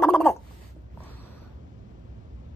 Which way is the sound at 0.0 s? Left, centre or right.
Centre.